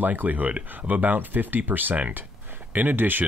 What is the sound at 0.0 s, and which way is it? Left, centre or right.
Speech, right.